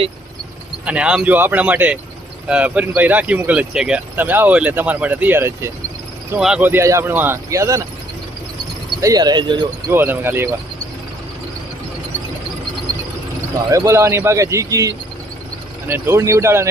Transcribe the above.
અને આમ જો આપણા માટે પરિણભાઈ રાખી મોકલે જ છે કે તમે આવો એટલે તમારા માટે તૈયાર જ છે. શું આખો દી આજે આપણે ગયા હતા ને, તૈયાર હે. જો જુઓ તમે ખાલી એકવાર. તો હવે બોલાવાની બાકી જીકી અને ધૂળની ઉડાડવાની.